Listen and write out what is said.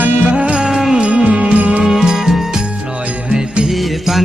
นบ้าง ปล่อยให้ปีผ่าน